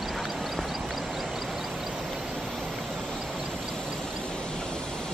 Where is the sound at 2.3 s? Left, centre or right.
Centre.